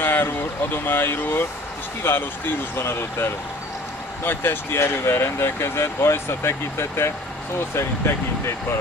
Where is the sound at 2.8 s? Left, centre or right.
Left.